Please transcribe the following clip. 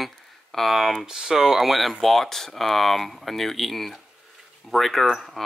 So I went and bought a new Eaton breaker.